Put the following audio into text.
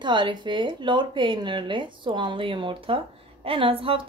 Tarifi lor peynirli soğanlı yumurta. En az hafta.